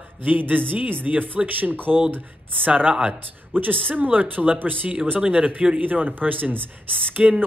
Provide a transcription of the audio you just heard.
The disease, the affliction called tzara'at, which is similar to leprosy. It was something that appeared either on a person's skin